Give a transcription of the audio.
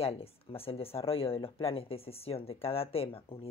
Más el desarrollo de los planes de sesión de cada tema, unidad.